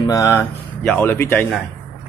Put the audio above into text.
Dậu lên phía trên này.